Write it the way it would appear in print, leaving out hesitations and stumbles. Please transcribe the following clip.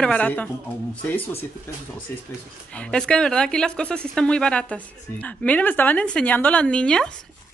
Barato. Como 6 o 7 pesos o 6 pesos. Es que de verdad aquí las cosas sí están muy baratas. Sí. Miren, me estaban enseñando las niñas.